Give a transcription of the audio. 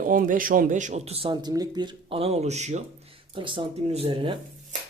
15 15 30 santimlik bir alan oluşuyor. 40 santimin üzerine.